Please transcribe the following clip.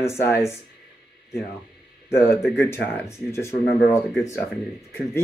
Romanticize, you know, the good times. You just remember all the good stuff, and you